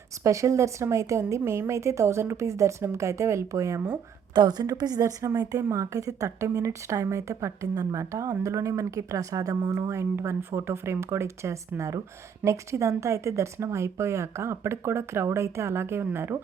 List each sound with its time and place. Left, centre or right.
0.2 s a woman's voice: right
4.4 s a woman's voice: right